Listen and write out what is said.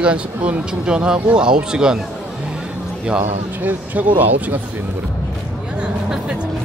10분 충전하고 9시간. 야, 최고로 9시간 쓸 수 있는 거래.